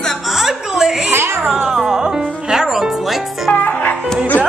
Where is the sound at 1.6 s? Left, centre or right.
Centre.